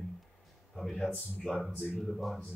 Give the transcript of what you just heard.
Haben mit Herz und Leib und Seele dabei. Die sind